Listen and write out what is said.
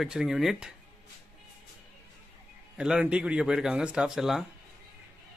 Manufacturing unit. எல்லாரும் tea குடிக்க போயிருக்காங்க ஸ்டாஃப்ஸ் எல்லாம்.